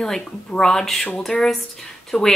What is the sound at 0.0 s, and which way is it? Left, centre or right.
A woman's voice, centre.